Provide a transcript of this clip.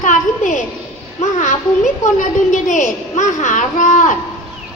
กาธิเบศรมหาภูมิพลอดุลยเดชมหาราช